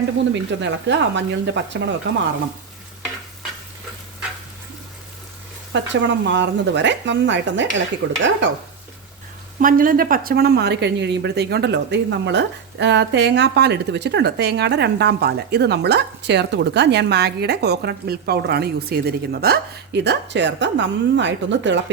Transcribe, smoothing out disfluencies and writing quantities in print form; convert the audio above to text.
2-3 minute ഒന്ന് ഇളക്കുക. ആ മഞ്ഞളിന്റെ പച്ചമണമൊക്കെ മാറണം. പച്ചമണം മാറുന്നത് വരെ നന്നായിട്ടൊന്ന് ഇളക്കി കൊടുക്കുക കേട്ടോ. മഞ്ഞളിന്റെ പച്ചമണം മാറിക്കഴിഞ്ഞ് കഴിയുമ്പോഴത്തേക്കുണ്ടല്ലോ, ദേ നമ്മൾ തേങ്ങാപ്പാൽ എടുത്ത് വെച്ചിട്ടുണ്ട്. തേങ്ങയുടെ രണ്ടാം പാൽ ഇത് നമ്മൾ ചേർത്ത് കൊടുക്കുക. ഞാൻ മാഗിയുടെ കോക്കനട്ട് മിൽക്ക് പൗഡറാണ് യൂസ് ചെയ്തിരിക്കുന്നത്. ഇത് ചേർത്ത് നന്നായിട്ടൊന്ന് തിളപ്പിക്കുക.